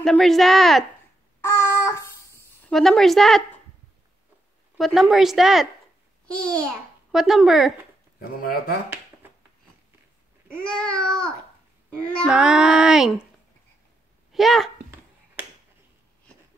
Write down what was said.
Number is that? What number is that? What number is that? Here. What number? Ja, nummer er dette? No. No. 9. Yeah.